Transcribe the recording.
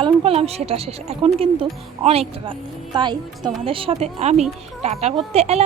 পালন করলাম সেটা শেষ। এখন কিন্তু অনেকটা রাত, তাই তোমাদের সাথে আমি টাটা করতে এলাম।